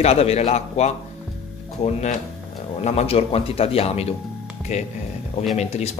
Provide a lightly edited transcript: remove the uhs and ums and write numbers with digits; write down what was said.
Ad avere l'acqua con la maggior quantità di amido, che ovviamente gli